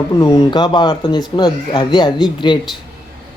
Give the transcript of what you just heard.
నువ్వు ఇంకా బాగా అర్థం చేసుకున్నావు, అది గ్రేట్.